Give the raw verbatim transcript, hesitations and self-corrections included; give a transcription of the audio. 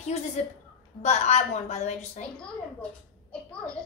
Use the zip. But I won, by the way, just saying. Ignore him, bro. Ignore him.